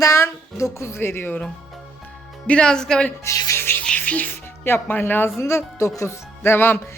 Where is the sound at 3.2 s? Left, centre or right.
Left.